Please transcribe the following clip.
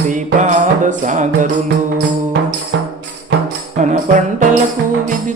శ్రీపాద సాగరులు. మన పంటలకు విద్యుత్.